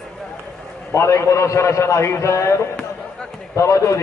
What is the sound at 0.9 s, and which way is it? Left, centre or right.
A man's voice, left.